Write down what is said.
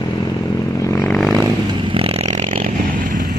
(no speech)